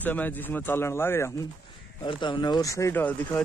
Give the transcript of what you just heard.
मैं जिसमें चालण लाग रहा हूँ और तमने और सही ढाल दिखा।